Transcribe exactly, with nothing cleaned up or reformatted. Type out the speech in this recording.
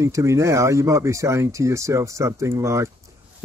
To me now, you might be saying to yourself something like,